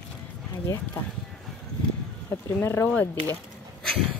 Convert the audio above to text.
Ahí está. El primer robo del día.